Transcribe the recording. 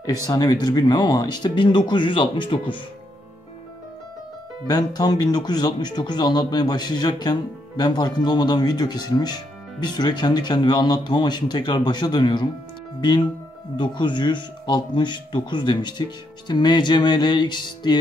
Efsane midir bilmem ama işte 1969. Ben tam 1969'u anlatmaya başlayacakken ben farkında olmadan video kesilmiş. Bir süre kendi kendime anlattım ama şimdi tekrar başa dönüyorum. 1969 demiştik. İşte MCMLX diye.